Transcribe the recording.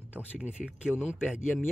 Então significa que eu não perdi a minha